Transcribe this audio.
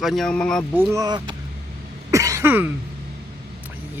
Kanyang mga bunga.